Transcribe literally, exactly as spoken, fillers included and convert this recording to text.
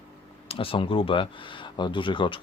Są grube, o dużych oczkach.